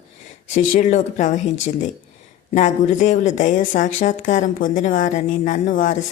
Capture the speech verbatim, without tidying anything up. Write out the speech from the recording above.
శిష్యుల్లోకి ప్రవహించింది. నా గురుదేవులు దైవ సాక్షాత్కారం పొందినవారని, నన్ను వారు.